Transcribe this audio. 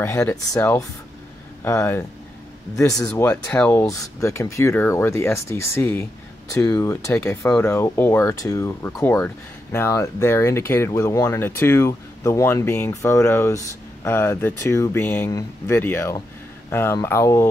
Head itself, this is what tells the computer or the SDC to take a photo or to record. Now they're indicated with a 1 and a 2, the 1 being photos, the 2 being video. I will